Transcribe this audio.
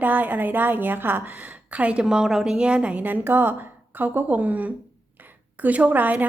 ได้อะไรได้อย่างเงี้ยค่ะ ใครจะมองเราในแง่ไหนนั้นก็เขาก็คง คือโชคร้ายนะ